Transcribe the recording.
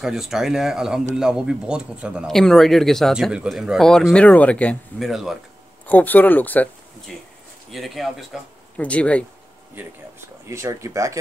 का जो स्टाइल है अल्हम्दुलिल्लाह वो भी बहुत खूबसूरत बना हुआ है। एम्ब्रॉयडर्ड के साथ। जी बिल्कुल, एम्ब्रॉयडर्ड और मिरर वर्क है, मिरर वर्क, खूबसूरत लुक सर। जी ये देखें आप इसका। जी भाई, ये देखें आप इसका, ये शर्ट की बैक है।